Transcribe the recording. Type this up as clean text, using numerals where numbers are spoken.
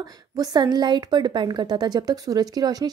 वो सनलाइट पर डिपेंड करता था। जब तक सूरज की रोशनी।